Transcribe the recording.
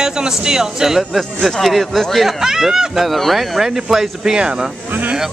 Goes on the steel too. Now Let's get it. Now, Randy plays the piano.